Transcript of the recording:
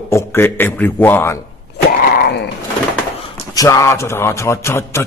Okay, everyone. Cha cha cha cha cha cha.